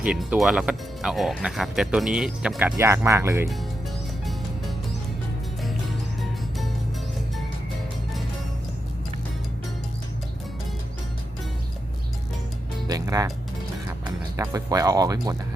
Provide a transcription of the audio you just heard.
เห็นตัวเราก็เอาออกนะครับ แต่ตัวนี้จำกัดยากมากเลย แต่งรากนะครับ อันนั้นรากฝอยๆเอาออกให้หมดนะค